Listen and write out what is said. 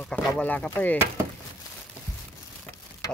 Kakawala ka pa eh.